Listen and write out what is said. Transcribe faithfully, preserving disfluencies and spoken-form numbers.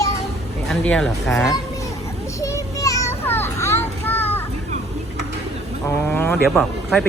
มีอันเดียวเหรอคะ พี่เมียขอเอามา อ๋อ เดี๋ยวบอกค่อยไป